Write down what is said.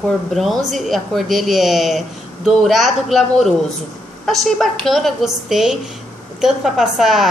Cor bronze, a cor dele é dourado glamouroso. Achei bacana, gostei, tanto para passar.